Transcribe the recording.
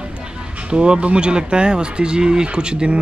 तो अब मुझे लगता है अवस्थी जी कुछ दिन।